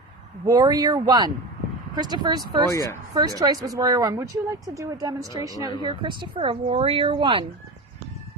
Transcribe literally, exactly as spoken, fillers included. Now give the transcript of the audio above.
Warrior One. Christopher's first Oh, yes, yes, first choice was Warrior One. Would you like to do a demonstration out here, Warrior One. Christopher, of Warrior One?